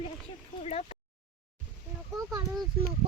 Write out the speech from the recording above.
फुलं नको काढूच नको.